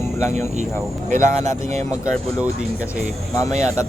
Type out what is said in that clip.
Lang yung ihaw. Kailangan natin ngayon mag-carbo loading kasi mamaya.